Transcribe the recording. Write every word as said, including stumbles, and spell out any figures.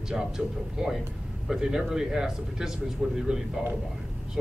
Job to a point, but they never really asked the participants what they really thought about it. So.